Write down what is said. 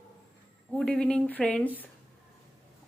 Good evening friends.